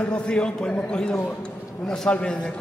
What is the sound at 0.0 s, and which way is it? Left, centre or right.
A man's voice, centre.